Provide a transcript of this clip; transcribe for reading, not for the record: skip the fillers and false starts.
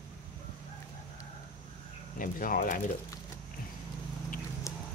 Này mình sẽ hỏi lại mới được.